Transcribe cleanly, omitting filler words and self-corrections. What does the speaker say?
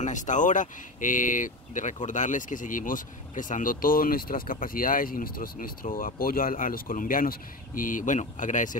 A esta hora, de recordarles que seguimos prestando todas nuestras capacidades y nuestro apoyo a los colombianos y bueno, agradecer.